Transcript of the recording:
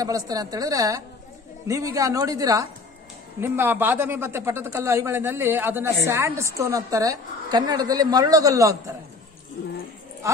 ಬಳಸ್ತಾರೆ ಅಂತ ಹೇಳಿದ್ರೆ, ನೀವೀಗ ನೋಡಿದಿರಾ ನಿಮ್ಮ ಬಾದಾಮಿ ಮತ್ತೆ ಪಟ್ಟದಕಲ್ಲು ಐಹೊಳೆನಲ್ಲಿ ಅದನ್ನ ಸ್ಯಾಂಡ್ ಸ್ಟೋನ್ ಅಂತಾರೆ, ಕನ್ನಡದಲ್ಲಿ ಮರಳುಗಲ್ಲು ಅಂತಾರೆ.